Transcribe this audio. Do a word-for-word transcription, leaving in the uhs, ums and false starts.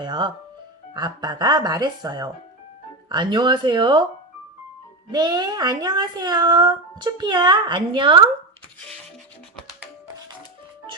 아빠가 말했어요. 안녕하세요. 네, 안녕하세요. 추피야, 안녕.